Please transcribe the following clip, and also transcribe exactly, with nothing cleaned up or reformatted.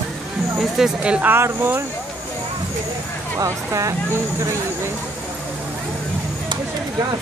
Este es el árbol. Wow, está increíble.